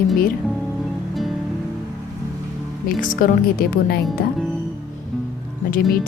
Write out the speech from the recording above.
कोथिंबीर मिक्स करून घेते पुन्हा एकदा, म्हणजे मीठ.